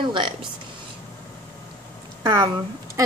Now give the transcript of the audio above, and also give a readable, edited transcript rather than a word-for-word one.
Lips. And